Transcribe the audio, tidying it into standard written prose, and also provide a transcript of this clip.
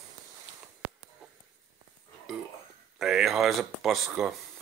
Ei haise paskaa.